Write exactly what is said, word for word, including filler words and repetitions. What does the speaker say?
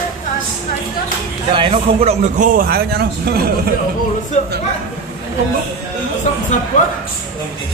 Cái này nó không có động lực hô hả các nhá không? Hô nó sợ quá. Không lúc nó sợ sập quá.